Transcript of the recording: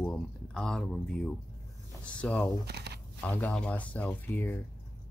An item review. So I got myself here.